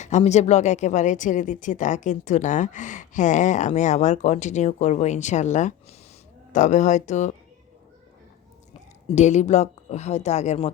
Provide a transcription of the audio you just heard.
আমি যে ব্লগ একেবারে ছেড়ে দিচ্ছি তা কিন্তু না, হ্যাঁ আমি আবার কন্টিনিউ করব ইনশাল্লাহ। তবে হয়তো ডেলি ব্লগ হয়তো আগের মতো।